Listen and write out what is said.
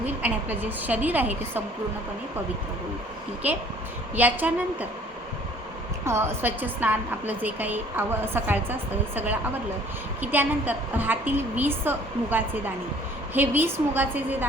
होईल आणि आपलं जे शरीर आहे ते संपूर्णपणे पवित्र होईल. ठीक आहे. याच्यानंतर स्वच्छ स्नान आपलं जे काही सकाळचं असतं हे सगळं आवरलं की त्यानंतर राहतील 20 मुगाचे दाणे. हे 20 मुगाचे जे दाणे.